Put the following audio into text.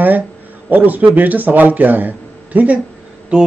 है और उस पर बेस्ड सवाल क्या है, ठीक है। तो।